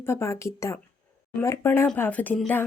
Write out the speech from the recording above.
ಬಾಗಿದ್ದ. ಸಮರ್ಪಣಾ ಭಾವದಿಂದ.